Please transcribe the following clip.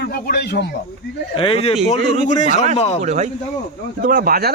পুকুরেই সম্ভব। এই যে পল্টুর পুকুরেই সম্ভব। করে ভাই, তোমরা বাজার।